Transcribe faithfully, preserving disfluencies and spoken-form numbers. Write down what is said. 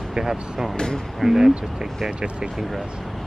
They have some, and they're just take, they're just taking grass.